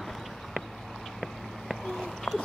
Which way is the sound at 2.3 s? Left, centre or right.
Left.